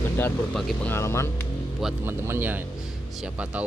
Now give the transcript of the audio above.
Sekedar berbagi pengalaman buat teman-teman ya, siapa tahu.